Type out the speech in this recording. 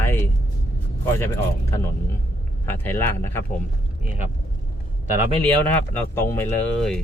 ย ก็จะไปออกถนน หทัยราษฎร์นะครับผมนี่ครับ แต่เราไม่เลี้ยวนะครับ เราตรงไปเลย